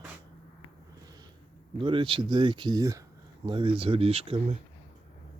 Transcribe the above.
До речі, деякі є навіть з горішками.